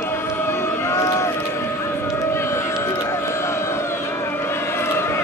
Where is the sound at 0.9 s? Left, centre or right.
Left.